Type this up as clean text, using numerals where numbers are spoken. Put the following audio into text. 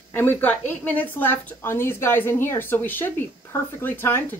And we've got 8 minutes left on these guys in here, so we should be perfectly timed to